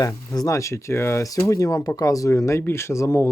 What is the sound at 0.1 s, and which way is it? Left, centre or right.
Speech, left.